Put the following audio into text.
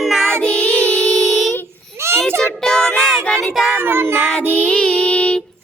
నీ చుట్టూనే గణితమున్నది.